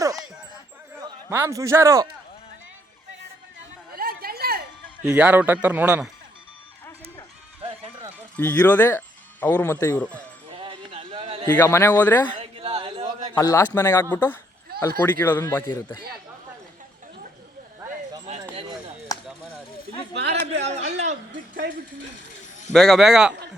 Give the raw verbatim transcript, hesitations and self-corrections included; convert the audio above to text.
Moms ಹುಷಾರು. ಈಗ ಯಾರು ಔಟ್ ಆಗ್ತಾರೆ ನೋಡೋಣ. ಈಗಿರೋದೇ ಅವರು ಮತ್ತೆ ಇವರು. ಈಗ ಮನೆಗೆ ಹೋದ್ರೆ ಅಲ್ಲಿ ಲಾಸ್ಟ್ ಮನೆಗೆ ಹಾಕ್ಬಿಟ್ಟು ಅಲ್ಲಿ ಕೋಡಿ ಕೀಳೋದೊಂದು ಬಾಕಿ ಇರುತ್ತೆ. ಬೇಗ ಬೇಗ.